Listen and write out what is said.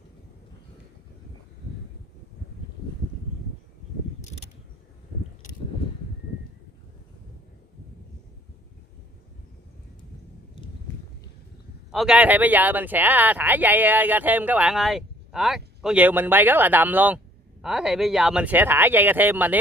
Ok, thì bây giờ mình sẽ thả dây ra thêm các bạn ơi. Đó, con diều mình bay rất là đầm luôn. Đó, thì bây giờ mình sẽ thả dây ra thêm, mà nếu